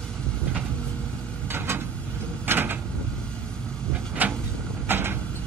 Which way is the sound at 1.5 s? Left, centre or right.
Right.